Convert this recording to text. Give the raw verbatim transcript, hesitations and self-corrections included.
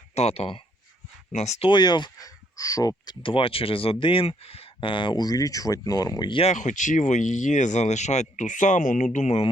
Тато настояв, щоб два через один е, увеличувати норму. Я хотів її залишати ту саму, ну, думаю,